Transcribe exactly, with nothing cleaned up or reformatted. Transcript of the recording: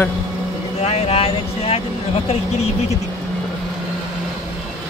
राय राय.